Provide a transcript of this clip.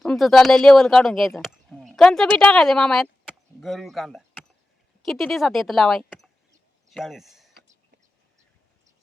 तुमचं चाललंय लेवल काढून घ्यायचं. कंच बी टाकायचं मामा यात? गरवी कांदा. किती दिवसात येतं लावाय? 40.